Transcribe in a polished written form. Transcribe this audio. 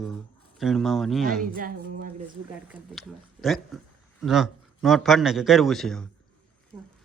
ત્રણ માવા નહીં આવે. આવી જાય, હું આગળ જુગાડ કરી દઈશ મસ્ત. હે? જો, નોટ ફાડ નાખી કરવું છે હવે.